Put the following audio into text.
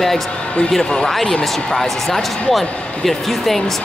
Bags where you get a variety of mystery prizes, not just one, you get a few things.